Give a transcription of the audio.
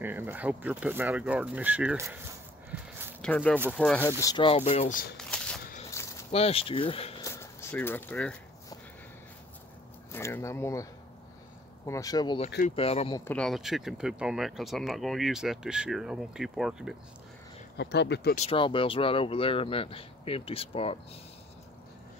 And I hope you're putting out a garden this year. Turned over where I had the straw bales last year. See right there. And I'm gonna, when I shovel the coop out, I'm gonna put all the chicken poop on that because I'm not gonna use that this year. I'm gonna keep working it. I'll probably put straw bales right over there in that empty spot.